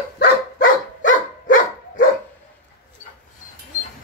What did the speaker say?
(no speech)